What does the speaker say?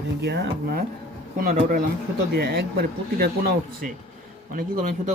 গিয়া আপনার কোনাটা উঠালাম সুতো দিয়ে, একবারে প্রতিটা কোনা উঠছে। মানে কি করবেন, সুতো।